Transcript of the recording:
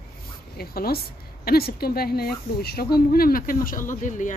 خلاص أنا سبتهم بقى هنا ياكلوا ويشربوا، وهنا المكان ما شاء الله ظل يعني.